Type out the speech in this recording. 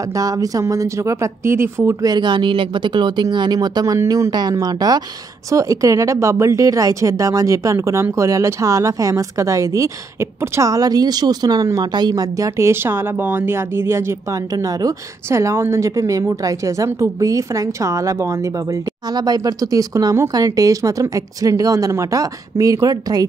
అవి సంబంధించిన కూడా ప్రతిదీ ఫుట్వేర్ కానీ లేకపోతే క్లోతింగ్ కానీ మొత్తం అన్నీ ఉంటాయన్నమాట. సో ఇక్కడ ఏంటంటే bubble tea try చేద్దామని చెప్పి అనుకున్నాం. కొరియాలో చాలా ఫేమస్ కదా ఇది. ఎప్పుడు చాలా రీల్స్ చూస్తున్నాను అనమాట ఈ మధ్య, టేస్ట్ చాలా బాగుంది అది ఇది అని చెప్పి అంటున్నారు. సో ఎలా ఉందని చెప్పి మేము ట్రై చేసాం. To be frank చాలా బాగుంది బబుల్ టీ. చాలా భయపడుతూ తీసుకున్నాము కానీ టేస్ట్ మాత్రం ఎక్సలెంట్గా ఉందన్నమాట. మీరు కూడా ట్రై.